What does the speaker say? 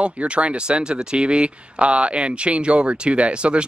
you're trying to send to the TV and change over to that. So there's